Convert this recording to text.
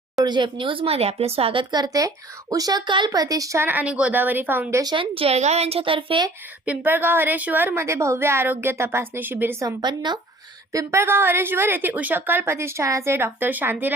झेप न्यूजमध्ये आपलं स्वागत करते. उषःकाल प्रतिष्ठान आणि गोदावरी फाउंडेशन जळगाव यांच्यातर्फे पिंपळगाव हरेश्वर मध्ये भव्य आरोग्य तपासणी शिबिर संपन्न. पिंपळगाव हरेश्वर येथे उषःकाल प्रतिष्ठानाचे डॉक्टर शांतीलाल.